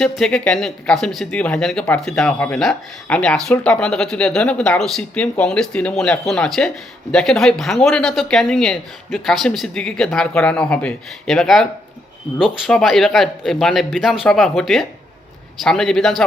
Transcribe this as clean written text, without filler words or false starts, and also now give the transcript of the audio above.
থেকে কেন কাসেম সিদ্দিকী ভাইজানকে প্রার্থী দেওয়া হবে না। আমি আসলটা আপনাদের কাছে তুলে ধরে না, কিন্তু আরও সিপিএম, কংগ্রেস, তৃণমূল এখন আছে। দেখেন হয় ভাঙড়ে না তো ক্যানিংয়ে যে কাসেম সিদ্দিকীকে দাঁড় করানো হবে। এবারকার লোকসভা, এবারকার মানে বিধানসভা ভোটে, সামনে যে বিধানসভা।